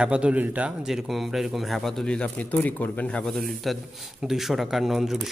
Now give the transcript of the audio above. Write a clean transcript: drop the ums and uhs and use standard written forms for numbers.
হেবা দলিলটা যেরকম আমরা এরকম হেবা দলিল আপনি তৈরি করবেন, হেবা দলিলটা 200 টাকার নন।